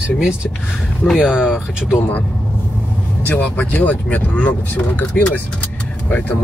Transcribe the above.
Все вместе. Но я хочу дома дела поделать, у меня там много всего накопилось, поэтому.